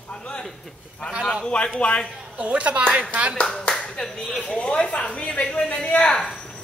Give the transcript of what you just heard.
ผ่านเว้ย ผ่านกูไหวกูไหว โอ้ยสบายทัน โอ้ยฝากมีดไปด้วยนะเนี่ย